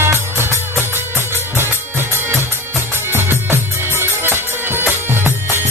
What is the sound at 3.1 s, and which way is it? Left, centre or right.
Music, right.